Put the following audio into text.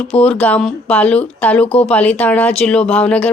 ગામ તાલુકો પાલીતાણા, જિલ્લો ભાવનગર.